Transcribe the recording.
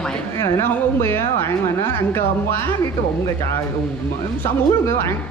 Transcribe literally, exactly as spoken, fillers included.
Cái này nó không uống bia các bạn, mà nó ăn cơm quá cái cái bụng kìa trời, ù, sáu múi luôn các bạn.